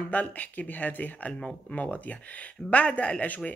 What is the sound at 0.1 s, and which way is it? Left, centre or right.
Speech, left.